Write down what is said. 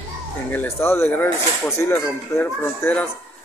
En el estado de Guerrero es posible romper fronteras.